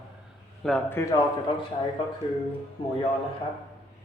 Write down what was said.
หลักที่เราจะต้องใช้ก็คือหมูยอนะครับ